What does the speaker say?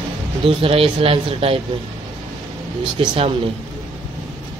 दूसरा ये silencer type है इसके सामने।